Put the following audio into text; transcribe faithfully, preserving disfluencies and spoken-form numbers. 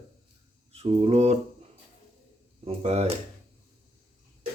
ชูรส ลงไป